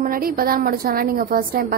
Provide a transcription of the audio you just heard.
முன்னாடி இப்போதான் நம்ம சேனல் நீங்கள் ஃபர்ஸ்ட் டைம்.